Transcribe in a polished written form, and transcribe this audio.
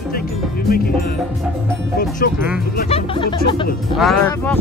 We're making a hot chocolate. Would like some hot chocolate?